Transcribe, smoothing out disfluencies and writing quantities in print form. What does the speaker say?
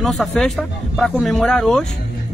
Nossa festa para comemorar hoje.